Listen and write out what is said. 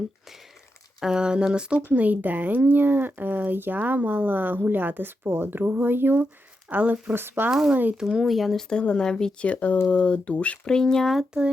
На наступний день я мала гуляти з подругою, але проспала, і тому я не встигла навіть душ прийняти.